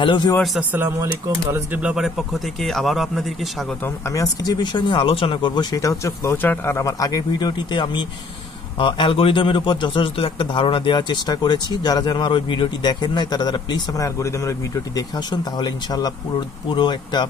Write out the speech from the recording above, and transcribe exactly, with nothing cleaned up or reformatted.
Hello viewers, আসসালামু আলাইকুম। Knowledge ডেভেলপারের পক্ষ থেকে আবারও আপনাদেরকে স্বাগতম। আমি আজকে যে বিষয় নিয়ে আলোচনা করব সেটা হচ্ছে ফ্লোচার্ট। আর আমার আগের ভিডিওটিতে আমি অ্যালগোরিদমের উপর যথাযথ একটা ধারণা দেওয়ার চেষ্টা করেছি। যারা যারা আমার ওই ভিডিওটি দেখেন নাই তারা তারা প্লিজ আমার অ্যালগোরিদমের ওই ভিডিওটি দেখে আসুন, তাহলে ইনশাআল্লাহ পুরো পুরো একটা।